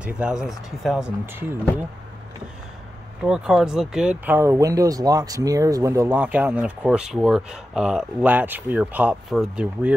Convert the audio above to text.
2000 2002. Door cards look good. Power windows, locks, mirrors, window lockout, and then of course your latch for your pop for the rear.